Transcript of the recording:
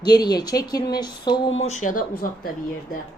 Geriye çekilmiş, soğumuş ya da uzakta bir yerde.